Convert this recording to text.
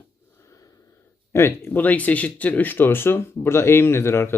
Evet, bu da x eşittir 3 doğrusu. Burada eğim nedir arkadaşlar?